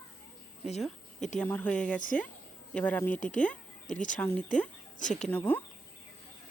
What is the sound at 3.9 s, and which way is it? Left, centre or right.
Speech, left.